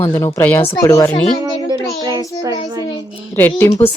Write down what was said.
అందును ప్రయాసపడు వారిని రెట్టింపు.